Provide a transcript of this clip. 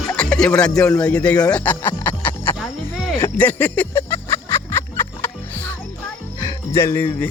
Si Brad John, may kita ko. Jollibee! Jollibee.